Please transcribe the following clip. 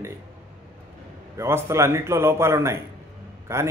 వ్యవస్థలు అన్నింటిలో లోపాలు ఉన్నాయి. కానీ